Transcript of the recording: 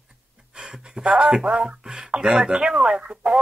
Да. Техногенное тепло.